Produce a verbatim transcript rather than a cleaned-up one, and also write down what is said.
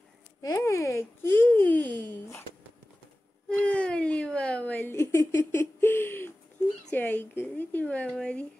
হ্যাঁ কি ওলি বাবালি, কি চাই গো বাবালি।